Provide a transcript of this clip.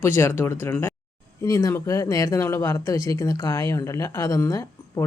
ഉപ്പ് ചേർത്ത് കൊടുത്തിട്ടുണ്ട്. ഇനി നമുക്ക് നേരത്തെ നമ്മൾ വറുത്ത് വെച്ചിരിക്കുന്ന കായ ഉണ്ടല്ലോ, അതൊന്ന്.